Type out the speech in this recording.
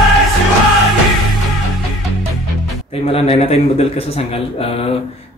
ताई, मला नयनाताईंबद्दल कसं सांगाल?